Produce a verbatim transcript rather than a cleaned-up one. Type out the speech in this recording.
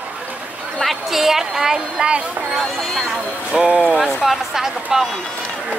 មកជាតិឯងដែរស្គាល់ម្សៅ អូ ស្គាល់ម្សៅកំប៉ុង។